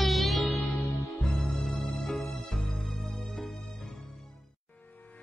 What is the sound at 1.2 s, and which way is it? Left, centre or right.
Music, centre.